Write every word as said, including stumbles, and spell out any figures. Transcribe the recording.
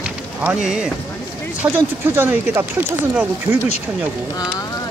아니, 사전투표자는 이렇게 다 펼쳐서 넣으라고 교육을 시켰냐고. 아.